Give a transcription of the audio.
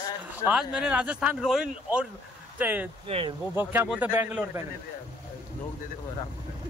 आज मैंने राजस्थान रॉयल्स और वो क्या बोलते हैं, बेंगलोर। लोग दे दे आराम।